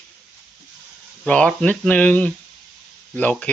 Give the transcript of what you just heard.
ซอสนิดนึง โอเค